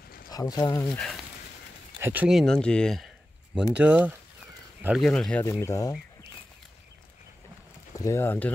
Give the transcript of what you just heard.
항상 해충이 있는지 먼저 발견을 해야 됩니다. 그래야 안전.